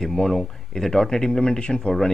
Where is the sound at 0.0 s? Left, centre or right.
Centre.